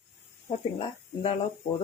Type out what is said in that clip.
பார்த்தீங்களா, இந்த அளவுக்கு போதும்.